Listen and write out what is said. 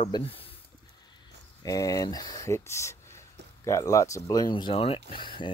And it's got lots of blooms on it.